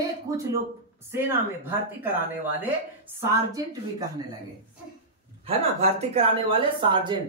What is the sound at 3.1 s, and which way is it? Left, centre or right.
Speech, centre.